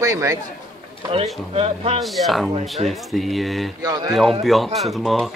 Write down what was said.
Some sounds of the ambiance of the market.